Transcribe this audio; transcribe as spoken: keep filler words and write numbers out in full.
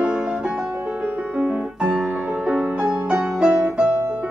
(no speech)